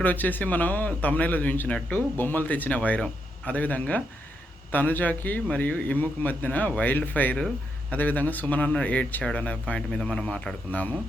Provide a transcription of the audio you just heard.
ఇక్కడ వచ్చేసి మనం తమ్నైలో చూపించినట్టు బొమ్మలు తెచ్చిన వైరం, అదేవిధంగా తనుజాకి మరియు ఇమ్ముకి మధ్యన వైల్డ్ ఫైర్, అదేవిధంగా సుమన్ అన్న ఏడ్చాడు అనే పాయింట్ మీద మనం మాట్లాడుకుందాము.